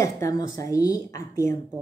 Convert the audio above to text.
Estamos ahí a tiempo.